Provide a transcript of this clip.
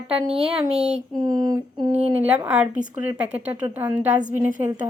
নিয়ে আমি নিয়ে নিলাম। আর বিস্কুটের প্যাকেটটা তো ডাস্টবিনে ফেলতে।